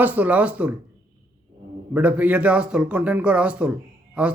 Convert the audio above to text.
আওয়াজ তোল, আওয়াজ তোল বেটা, ইয়েতে আওয়াজ তোল, কন্টেন্ট কর, আওয়াজ তোল, আওয়াজ।